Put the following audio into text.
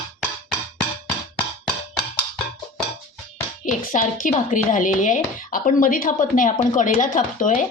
एकसारखी भाकरी झालेली आहे. आपण मध्ये थापत नाही, आपण कडेला थापतोय.